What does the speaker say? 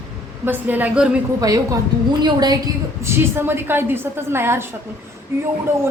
बसलेला आहे. गरमी खूप आहे. एवढं ऊन एवढं आहे की शिसामध्ये काय दिसतच नाही आरशातून, एवढं ऊन.